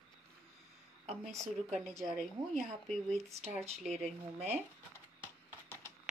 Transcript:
अब मैं शुरू करने जा रही हूँ। यहाँ पे व्हीट स्टार्च ले रही हूँ मैं।